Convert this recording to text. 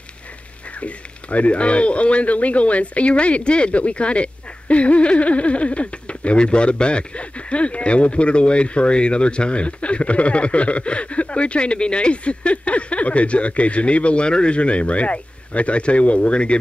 I did. Oh, one of the legal ones. You're right, it did, but we caught it. And we brought it back. And we'll put it away for another time. We're trying to be nice. Okay, Geneva Leonard is your name, right? Right. I tell you what, we're going to give